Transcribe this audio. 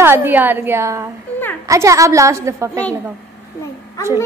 हादी हार गया। अच्छा अब लास्ट दफा फिर लगाओ। नहीं।